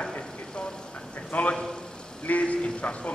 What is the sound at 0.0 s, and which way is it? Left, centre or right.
Vehicle, left.